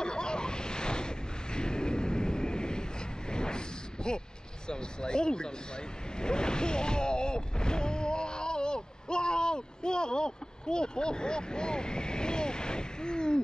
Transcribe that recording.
Some slight, Holy some slight. Whoa! Whoa! Whoa! Whoa! Whoa! Whoa! Whoa!